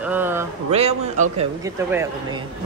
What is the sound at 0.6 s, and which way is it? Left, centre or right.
Speech, centre.